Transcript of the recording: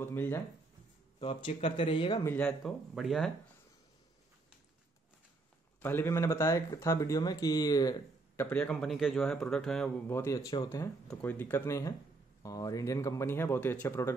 बहुत मिल जाए। तो आप चेक करते रहिएगा, मिल जाए तो बढ़िया है। पहले भी मैंने बताया था वीडियो में कि टपरिया कंपनी के जो है प्रोडक्ट हैं वो बहुत ही अच्छे होते हैं, तो कोई दिक्कत नहीं है। और इंडियन कंपनी है, बहुत ही अच्छे प्रोडक्ट।